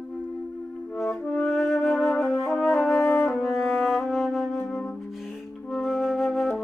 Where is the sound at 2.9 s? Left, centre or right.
Left.